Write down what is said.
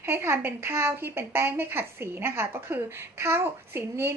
ให้ทานเป็นข้าวที่เป็นแป้งไม่ขัดสีนะคะ ก็คือข้าวสีนิล